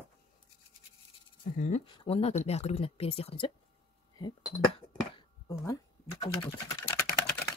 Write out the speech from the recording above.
Уонна бэйэҕит көрүүгүтүнэн перец диэххитин сөп. Уонна ылан буккуйабыт.